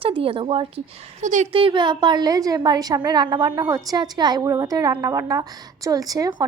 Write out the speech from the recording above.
দিয়ে দেবো আর কি। তো দেখতেই পারলে যে বাড়ির সামনে রান্নাবান্না হচ্ছে, আজকে আইবুড়ো ভাতের রান্নাবান্না চলছে।